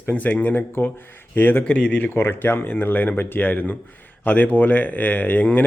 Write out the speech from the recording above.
Expense എങ്ങനെയൊക്കെ ഏതൊക്കെ രീതിയിൽ കുറയ്ക്കാം എന്നുള്ളതിനെ പറ്റിയായിരുന്നു. അതേപോലെ എങ്ങനെ